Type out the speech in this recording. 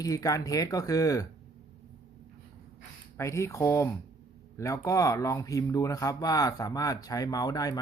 วิธีการ test ก็คือ ไปที่โคม แล้วก็ลองพิมพ์ดูนะครับว่าสามารถใช้เมาส์ได้ไหม